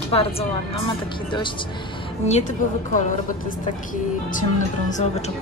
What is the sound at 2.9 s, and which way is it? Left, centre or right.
A woman's voice, left.